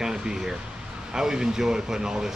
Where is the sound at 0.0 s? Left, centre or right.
Centre.